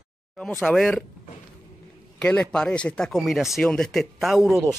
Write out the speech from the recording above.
Vamos a ver qué les parece esta combinación de este Tauro